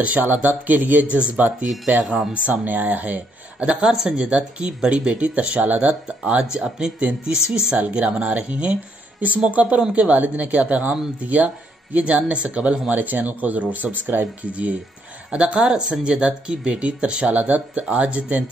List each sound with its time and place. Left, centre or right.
0.0 s a woman's voice: right
3.9 s speech: centre
4.3 s a woman's voice: right
14.5 s speech: right